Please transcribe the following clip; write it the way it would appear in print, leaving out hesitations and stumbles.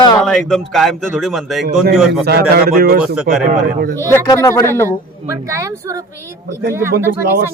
तुम्हाला एकदम कायमचं थोडी म्हणता, एक दोन दिवस फक्त त्याचा बंदोबस्त करेपर्यंत. ते करणं पडेल ना भाऊ. पण कायमस्वरूपी त्यांची बंदूक लावा.